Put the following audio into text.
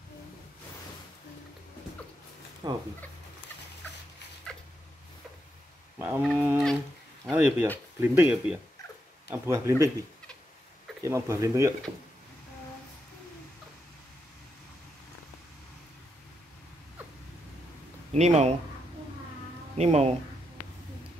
Oh, Bi. Maem anu ya, Bi ya. Blimbing ya, Bi ya. Buah blimbing, Bi. Ya, mau buah blimbing yuk. Ini mau. Ini mau.